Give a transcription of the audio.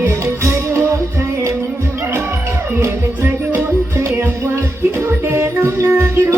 เป็นชายที่หัวใจ พี่เป็นชายที่หัวใจยังว่างคิดว่าเดน้องนาคิด